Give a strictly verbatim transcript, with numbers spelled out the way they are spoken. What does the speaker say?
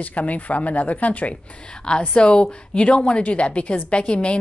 Coming from another country. Uh, so you don't want to do that because Becky may